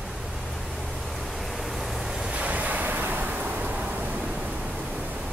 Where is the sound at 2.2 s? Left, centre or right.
Right.